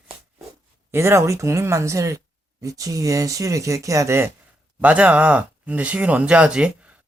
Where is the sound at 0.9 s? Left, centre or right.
Right.